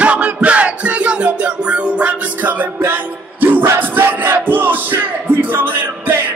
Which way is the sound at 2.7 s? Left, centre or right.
Right.